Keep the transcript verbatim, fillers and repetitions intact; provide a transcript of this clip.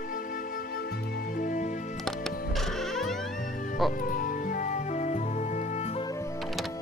Oh.